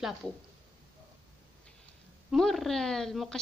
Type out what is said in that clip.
La peau. مور المقشر.